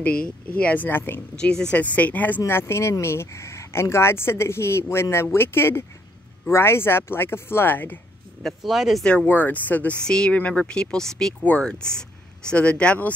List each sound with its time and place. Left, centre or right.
0.2 s speech: left
1.3 s speech: centre
2.4 s speech: left
8.4 s speech: centre
8.7 s speech: centre
9.0 s speech: left
10.0 s speech: centre